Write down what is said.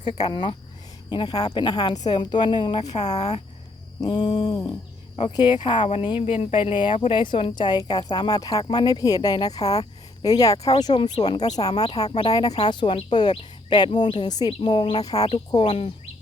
คือกันเนาะ นี่นะคะ เป็นอาหารเสริมตัวหนึ่งนะคะ นี่ โอเคค่ะ วันนี้เบนไปแล้วผู้ใดสนใจก็สามารถทักมาในเพจได้นะคะ หรืออยากเข้าชมสวนก็สามารถทักมาได้นะคะ สวนเปิด 8 โมงถึง 10 โมงนะคะ ทุกคน